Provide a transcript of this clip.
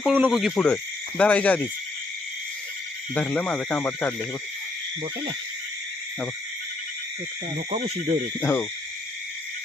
पळू नको की पुढं, धरायच्या आधीच धरलं. माझं कांबाट काढलं, हे बघ. बोटाला. हा बघ. नका बशी डायरेक्ट. हो.